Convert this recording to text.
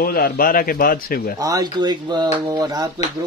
2012 के बाद से हुआ है। आज तो एक वो रात को एक।